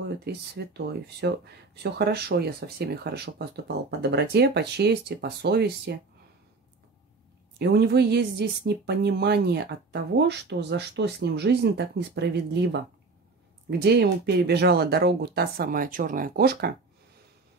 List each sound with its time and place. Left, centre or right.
0.2 s speech: right
7.5 s speech: right